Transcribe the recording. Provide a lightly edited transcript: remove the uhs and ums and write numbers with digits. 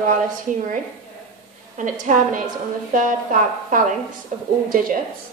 Humeri, and it terminates on the third phalanx of all digits.